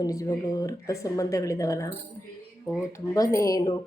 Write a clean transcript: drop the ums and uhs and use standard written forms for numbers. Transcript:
ನಿಜವಾಗ್ಲೂ ರಕ್ತ ಸಂಬಂಧಗಳಿದಾವಲ್ಲ, ಅವು ತುಂಬಾ ಏನು.